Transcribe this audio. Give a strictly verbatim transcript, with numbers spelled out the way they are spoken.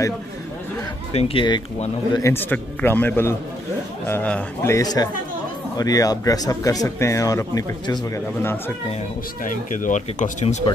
I think ये एक one of the Instagrammable place है और ये आप ड्रेस अप कर सकते हैं और अपनी पिक्चर्स वगैरह बना सकते हैं। उस टाइम के दौर के कॉस्ट्यूम्स।